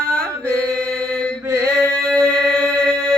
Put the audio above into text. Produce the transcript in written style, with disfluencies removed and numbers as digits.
Bébé.